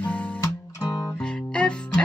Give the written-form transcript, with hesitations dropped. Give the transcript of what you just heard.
F.